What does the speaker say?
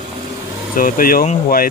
So ito yung white.